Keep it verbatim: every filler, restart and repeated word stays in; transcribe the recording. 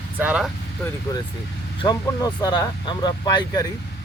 চারা তৈরি করেছি। সম্পূর্ণ চারা আমরা পাইকারি।